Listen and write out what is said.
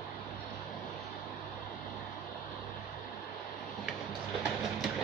(no speech)